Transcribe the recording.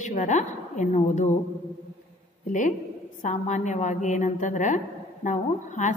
ಎನ್ನುವುದು. ಇಲ್ಲಿ ಸಾಮಾನ್ಯವಾಗಿ ಏನಂತಂದ್ರೆ ನಾವು.